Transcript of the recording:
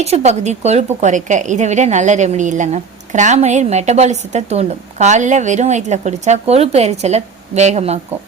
வயிற்று பகுதி கொழுப்பு குறைக்க இதை விட நல்ல ரெமெடி இல்லைங்க. கிராம்பு நீர் மெட்டபாலிசத்தை தூண்டும். காலையில வெறும் வயிற்றுல குடிச்சா கொழுப்பு எரிச்சலை வேகமாக்கும்.